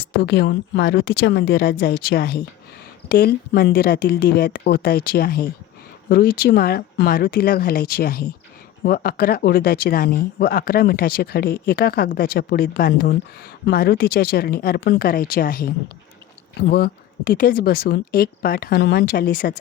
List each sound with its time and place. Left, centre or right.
0.2 s speech: left